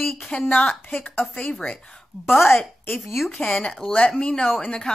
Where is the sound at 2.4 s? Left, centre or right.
Left.